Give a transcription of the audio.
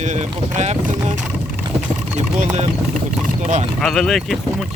Похребтина і були потусторонні. А великих хомутів?